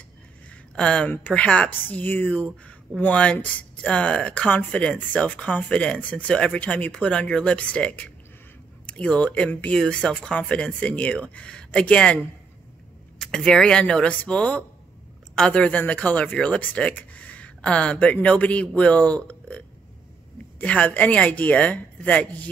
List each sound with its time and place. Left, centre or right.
0.7 s speech: centre
13.2 s a woman's voice: centre
15.6 s speech: left